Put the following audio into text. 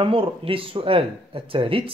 نمر للسؤال الثالث.